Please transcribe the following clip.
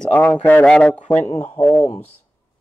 On card auto, Quentin Holmes.